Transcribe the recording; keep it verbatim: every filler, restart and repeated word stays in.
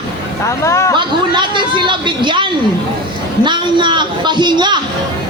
Tama! Wag ho natin sila bigyan ng ah, pahinga.